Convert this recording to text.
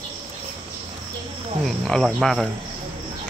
อร่อยมากเลย